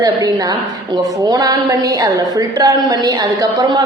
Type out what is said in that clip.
அப்படின்னா உங்கள் phone on பண்ணி அதில் ஃபில்டர் ஆன் பண்ணி அதுக்கப்புறமா.